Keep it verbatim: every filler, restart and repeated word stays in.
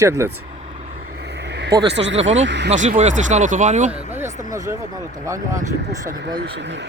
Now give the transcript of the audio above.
Siedlec. Powiesz coś do telefonu? Na żywo jesteś na lotowaniu? No jestem na żywo, na lotowaniu, Andrzej puszcza, nie boi się, nie,